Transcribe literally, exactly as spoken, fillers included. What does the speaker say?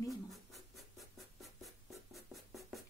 Mismo.